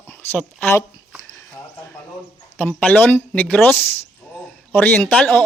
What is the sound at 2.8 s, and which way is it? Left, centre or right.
Speech, left.